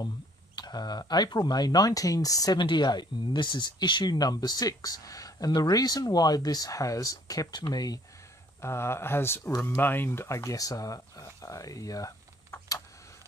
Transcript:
April, May 1978, and this is issue number 6. And the reason why this has kept me, has remained, I guess, a